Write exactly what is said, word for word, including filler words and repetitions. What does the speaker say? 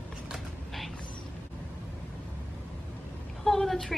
Nice. Oh, that's